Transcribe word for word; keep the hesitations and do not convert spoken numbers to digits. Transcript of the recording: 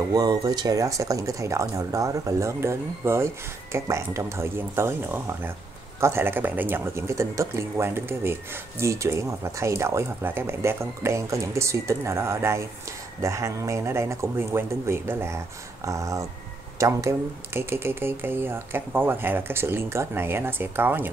World với Chariot sẽ có những cái thay đổi nào đó rất là lớn đến với các bạn trong thời gian tới nữa, hoặc là có thể là các bạn đã nhận được những cái tin tức liên quan đến cái việc di chuyển hoặc là thay đổi, hoặc là các bạn đang có, đang có những cái suy tính nào đó ở đây. The Hangman ở đây nó cũng liên quan đến việc đó là uh, trong cái cái cái cái cái cái, cái các mối quan hệ và các sự liên kết này á, nó sẽ có những.